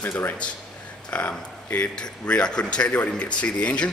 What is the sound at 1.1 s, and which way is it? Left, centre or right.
A man's voice, centre.